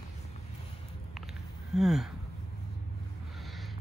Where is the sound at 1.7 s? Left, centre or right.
Centre.